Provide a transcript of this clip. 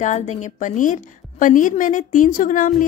डाल देंगे पनीर। पनीर मैंने 300 ग्राम लिया।